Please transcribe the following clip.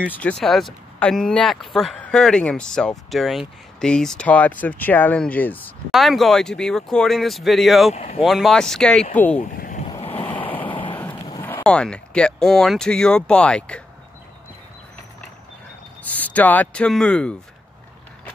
Just has a knack for hurting himself during these types of challenges. I'm going to be recording this video on my skateboard. Get on to your bike. Start to move.